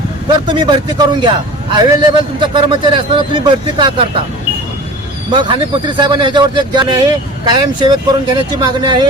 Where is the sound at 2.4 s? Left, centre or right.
Right.